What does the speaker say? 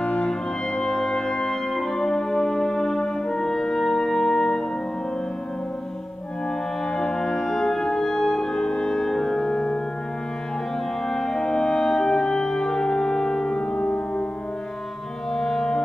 (no speech)